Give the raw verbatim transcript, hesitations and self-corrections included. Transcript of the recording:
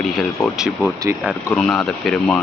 அடிகள் போற்றி போற்றி. அற்குருநாத பெருமான்.